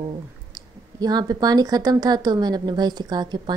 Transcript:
यहाँ पे पानी ख़त्म था तो मैंने अपने भाई से कहा कि पानी।